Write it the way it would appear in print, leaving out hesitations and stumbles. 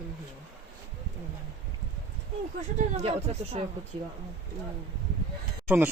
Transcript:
Муха, що ти Я оце те, що я хотіла. Що на